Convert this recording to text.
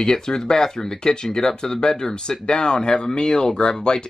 You get through the bathroom, the kitchen, get up to the bedroom, sit down, have a meal, grab a bite to